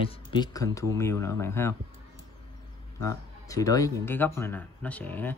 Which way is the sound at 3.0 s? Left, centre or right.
Centre.